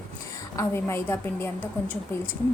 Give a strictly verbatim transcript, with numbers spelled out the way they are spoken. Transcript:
అవి మైదా పిండి అంతా కొంచెం పీల్చుకుని.